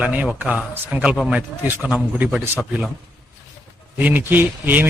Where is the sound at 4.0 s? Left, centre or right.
Right.